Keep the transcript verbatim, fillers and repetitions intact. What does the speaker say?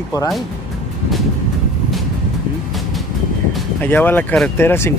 Por ahí. Allá va la carretera.